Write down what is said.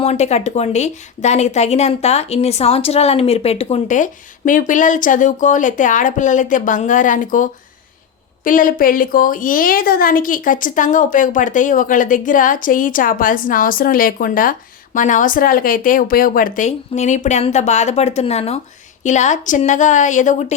అమౌంటే కట్టుకోండి. దానికి తగినంత ఇన్ని సంవత్సరాలని మీరు పెట్టుకుంటే మీ పిల్లలు చదువుకో, లేకపోతే ఆడపిల్లలైతే బంగారానికో, పిల్లల పెళ్ళికో ఏదో దానికి ఖచ్చితంగా ఉపయోగపడతాయి. ఒకళ్ళ దగ్గర చెయ్యి చాపాల్సిన అవసరం లేకుండా మన అవసరాలకైతే ఉపయోగపడతాయి. నేను ఇప్పుడు ఎంత బాధపడుతున్నానో, ఇలా చిన్నగా ఏదో ఒకటి.